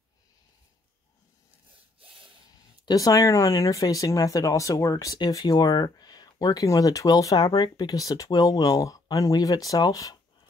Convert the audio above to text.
This iron-on interfacing method also works if you're working with a twill fabric, because the twill will unweave itself.